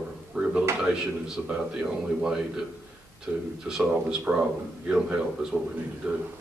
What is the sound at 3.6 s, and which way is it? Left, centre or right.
A man's voice, centre.